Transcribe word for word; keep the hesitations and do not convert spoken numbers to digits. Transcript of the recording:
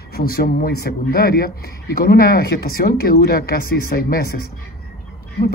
Función muy secundaria y con una gestación que dura casi seis meses. Muy